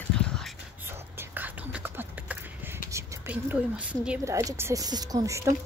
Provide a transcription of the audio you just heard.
Var. Soğuk diye kartonla kapattık. Şimdi beni duymasın diye birazcık sessiz konuştum.